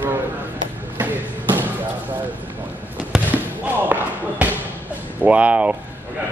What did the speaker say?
Wow.